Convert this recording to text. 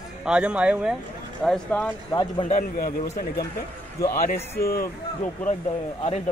आज हम आए हुए हैं राजस्थान राज्य भंडारण व्यवस्था निगम पे, जो पूरा RS।